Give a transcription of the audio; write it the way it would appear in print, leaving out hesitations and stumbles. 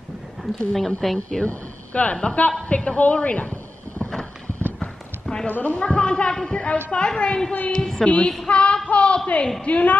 And telling him thank you. Good. Look up. Take the whole arena. Find a little more contact with your outside rein, please. So keep half halting. Do not.